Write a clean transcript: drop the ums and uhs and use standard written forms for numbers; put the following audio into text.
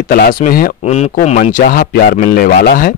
तलाश में है उनको मनचाहा प्यार मिलने वाला है।